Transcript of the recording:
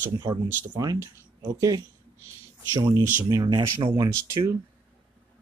Some hard ones to find. Okay, showing you some international ones too.